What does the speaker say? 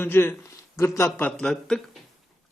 Önce gırtlak patlattık.